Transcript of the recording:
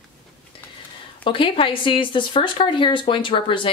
Okay, Pisces, this first card here is going to represent